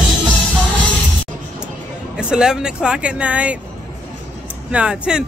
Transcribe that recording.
It's 11 o'clock at night. Nah, 10.